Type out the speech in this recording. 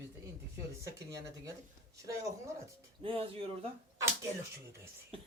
Biz de indik şöyle sekin yanına geldik. Şuraya okunlar dedi. Ne yazıyor orada? Askerlik şubesi.